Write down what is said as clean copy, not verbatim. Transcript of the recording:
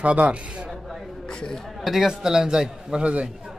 সাদার। ঠিক আছে, তাহলে আমি যাই, বাসা যাই।